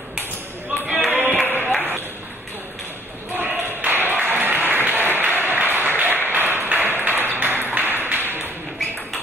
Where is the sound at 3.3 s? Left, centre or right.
Right.